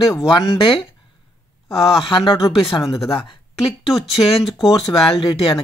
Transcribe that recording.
1 day 100 rupees అని ఉంది కదా, click to change course validity అని.